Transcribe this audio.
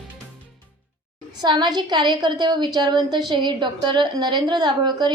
सामाजिक कार्यकर्ते व विचारवंत शहीद डॉक्टर नरेंद्र दाभोळकर.